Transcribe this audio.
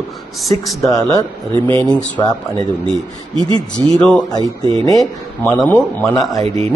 $6 remaining swap అనేది ఉంది. ఇది 0 అయితేనే మనము మన ఐడిని.